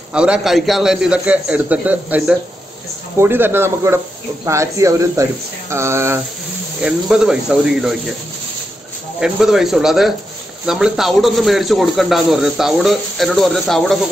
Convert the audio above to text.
അവരാ കഴിക്കാനുള്ള അതിന്റെ ഇതൊക്കെ എടുത്തിട്ട് അതിന്റെ പൊടി തന്നെ നമുക്കിവിടെ പാറ്റി അവർ തരും. 80 പൈസ ഒരു കിലോയ്ക്ക്, 80 പൈസ ഉള്ളൂ. അത് നമ്മൾ തവിടൊന്നും മേടിച്ച് കൊടുക്കണ്ടെന്ന് പറഞ്ഞു. തവിട് എന്നോട് പറഞ്ഞു, തവിടൊക്കെ.